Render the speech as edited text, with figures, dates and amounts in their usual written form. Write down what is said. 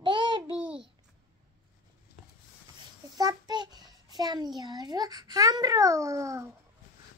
Baby. सबै फ्यामिलीहरू हाम्रो हो।